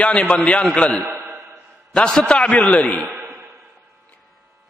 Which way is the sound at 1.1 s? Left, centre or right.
Right.